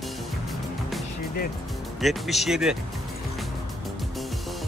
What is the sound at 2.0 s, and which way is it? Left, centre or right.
Speech, centre.